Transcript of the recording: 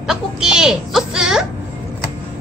떡볶이 소스.